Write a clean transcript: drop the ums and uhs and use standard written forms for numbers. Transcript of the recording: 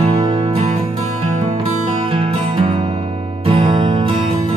(no speech)